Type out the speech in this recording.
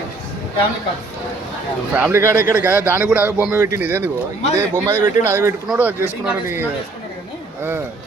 Family card. Family card ఎక్కడ కదా, దాన్ని కూడా అవే బొమ్మ పెట్టింది. ఇదేందుకు ఇదే బొమ్మ పెట్టిండు, అదే పెట్టుకున్నాడు, అది చేసుకున్నాడు నీ. వేసుకున్నాడు కానీ. ఆ.